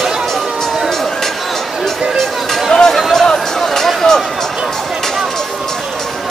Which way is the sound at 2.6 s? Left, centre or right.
Centre.